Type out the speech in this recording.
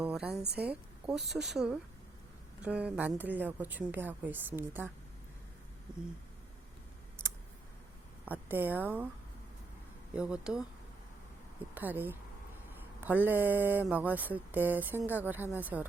노란색 꽃수술을 만들려고 준비하고 있습니다. 어때요? 요것도 이파리 벌레 먹었을 때 생각을 하면서.